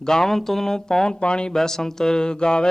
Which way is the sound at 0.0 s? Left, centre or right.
Centre.